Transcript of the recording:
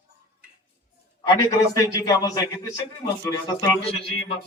अनेक रस्त्यांची कामं सांगितली, सगळी मंजुरी. आता तळपशाची.